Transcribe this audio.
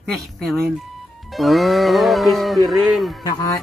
Crispy rin. Oh, crispy rin. Saka